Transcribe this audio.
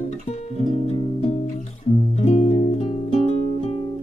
(no speech)